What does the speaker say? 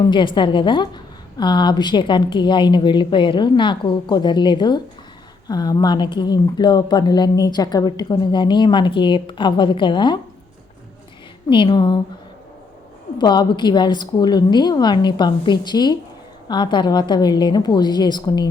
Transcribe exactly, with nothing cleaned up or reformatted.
చేస్తారు కదా, ఆ అభిషేకానికి ఆయన వెళ్ళిపోయారు. నాకు కుదరలేదు. మనకి ఇంట్లో పనులన్నీ చక్కబెట్టుకుని కానీ మనకి అవ్వదు కదా. నేను బాబుకి ఇవాళ స్కూల్ ఉంది, వాడిని పంపించి ఆ తర్వాత వెళ్ళాను పూజ చేసుకుని.